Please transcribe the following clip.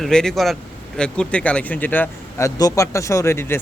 Ready করা কুর্তির collection, যেটা দোপাট্টা সহ রেডি ড্রেস।